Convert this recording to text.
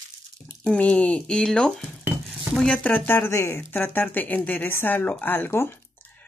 Mi hilo. Voy a tratar de enderezarlo algo.